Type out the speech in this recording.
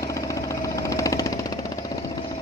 (no speech)